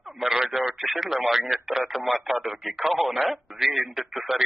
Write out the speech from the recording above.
መረጃዎችሽን ለማግኘት ጥረት የማታደርጊ ከሆነ እዚህ እንድትሰሪ